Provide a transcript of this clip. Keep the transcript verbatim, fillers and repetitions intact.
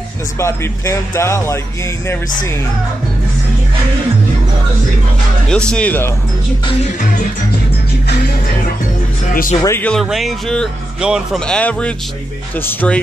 It's about to be pimped out like you ain't never seen. You'll see though. Just a regular Ranger going from average to straight.